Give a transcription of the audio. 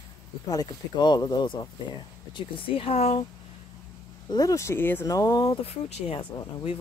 We probably could pick all of those off there. But you can see how little she is and all the fruit she has on her. We've